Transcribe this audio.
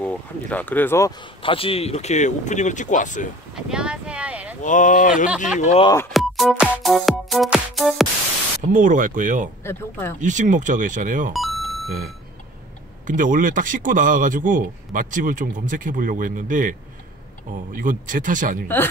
합니다. 그래서 다시 이렇게 오프닝을 찍고 왔어요. 안녕하세요, 여러분. 와, 연기, 와. 밥 먹으러 갈 거예요. 네, 배고파요. 일식 먹자고 했잖아요. 네. 근데 원래 딱 씻고 나와가지고 맛집을 좀 검색해 보려고 했는데 이건 제 탓이 아닙니다.